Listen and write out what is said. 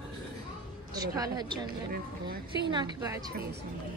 أشكالها تجنن. في هناك بعد في.